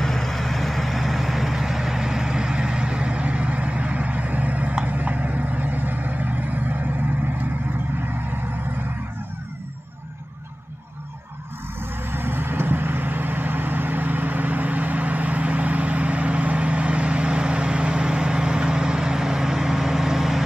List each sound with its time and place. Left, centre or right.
0.0 s vehicle: centre; by 6.9 s right
12.1 s vehicle: right; by 20.4 s centre